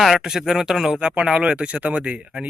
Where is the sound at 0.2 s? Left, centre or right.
Centre.